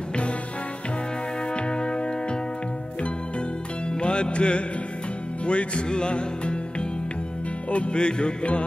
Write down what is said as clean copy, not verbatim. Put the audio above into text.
My death waits like a bigger blind.